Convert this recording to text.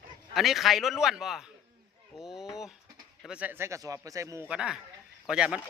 อันนี้ไข่ล้วนๆ บ่ โอ้ จะไปใส่กระสอบไปใส่หมู่กันนะ ขออนุญาตมัน